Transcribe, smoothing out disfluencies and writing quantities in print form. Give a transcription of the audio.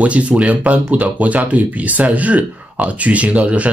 国际足联颁布的国家队比赛日举行的热身。